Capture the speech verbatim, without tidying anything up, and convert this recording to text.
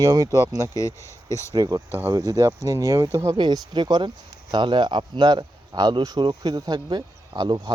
নিয়মিত আপনাকে স্প্রে করতে হবে। যদি আপনি নিয়মিতভাবে স্প্রে করেন তাহলে আপনার আলু সুরক্ষিত থাকবে, আলু ভালো।